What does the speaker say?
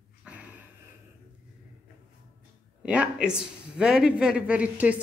Yeah, it's very, very, very tasty.